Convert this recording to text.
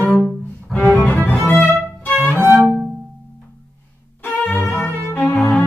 (no speech)